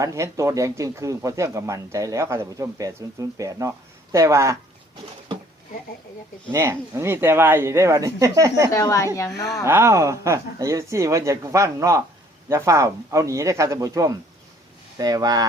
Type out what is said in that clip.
ฝันเห็นตัวแดงจึงคืนพอเที่ยงกับมั่นใจแล้วครับท่านผู้ชม 8008 เนาะแต่ว่า เนี่ยมันมีแต่ว่าอีกได้วันนี้ แต่ว่าหยังน้อ เอ้า FC เพิ่นอยากฟังเนาะอย่าฟ้าวเอาหนีได้อครับท่านผู้ชม แต่ว่า